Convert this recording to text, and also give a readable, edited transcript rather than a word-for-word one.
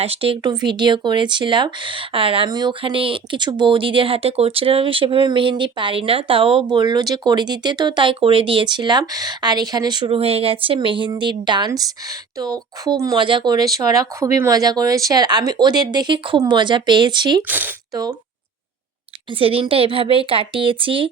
লাস্টে একটু ভিডিও করেছিলাম। আর আমি ওখানে কিছু বৌদিদের হাতে করছিলাম, আমি সেভাবে মেহেন্দি পারি না, তাও বললো যে করে দিতে, তো তাই করে দিয়েছিলাম। আর এখানে শুরু হয়ে গেছে মেহেন্দির ডান্স। তো খুব মজা করেছে ওরা, খুবই মজা করেছে, আর আমি ওদের দেখে খুব মজা পেয়েছি। তো সেদিনটা এভাবেই কাটিয়েছি।